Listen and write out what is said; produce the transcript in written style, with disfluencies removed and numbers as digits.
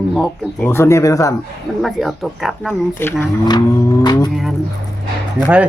หกจังซี่ โอ้ ส่วนใหญ่เป็นจั่งซั่น มันสิเอาตัวกลับนำจังซี่นะ แม่น แม่ไพ